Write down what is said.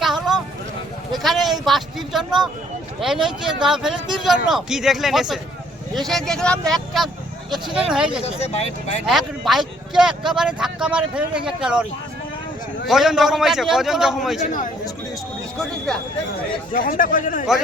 হলো এখানে এই বাসটির জন্য, এনএইচ গাফিলতির জন্য। কি দেখলেন এসে? এসে দেখলাম যে একটা অ্যাক্সিডেন্ট হয়ে গেছে, এক বাইককে একেবারে ধাক্কা মারে ফেলে গেছে একটা লরি। কজন জখম হয়েছে? কজন জখম হয়েছে? স্কুটিটা। কজন?